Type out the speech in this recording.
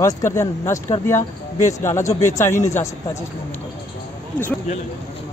ध्वस्त कर दिया, नष्ट कर दिया, बेच डाला, जो बेचा ही नहीं जा सकता जिस भूमि को।